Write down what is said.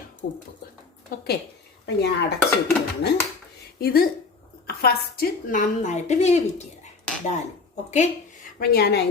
ഉപ്പ്. ഓക്കെ, അപ്പം ഞാൻ അടച്ചു വെക്കുകയാണ്. ഇത് ഫസ്റ്റ് നന്നായിട്ട് വേവിക്കുക ദാൽ. ഓക്കെ, അപ്പം ഞാൻ.